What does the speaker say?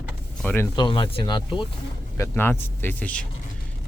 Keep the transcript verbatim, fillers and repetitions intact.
Орієнтовна ціна тут п'ятнадцять тисяч.